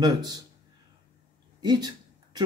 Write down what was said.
Notes. Each